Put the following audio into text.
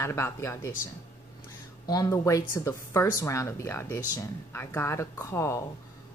About the audition. On the way to the first round of the audition, I got a call.